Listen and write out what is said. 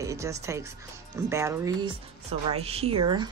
It just takes batteries. So right here,